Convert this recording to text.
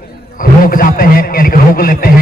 रोक जाते हैं, यानी कि रोक लेते हैं।